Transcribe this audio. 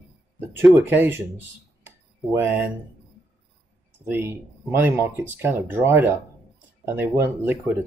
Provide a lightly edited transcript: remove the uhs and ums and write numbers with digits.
The two occasions when the money markets kind of dried up and they weren't liquid at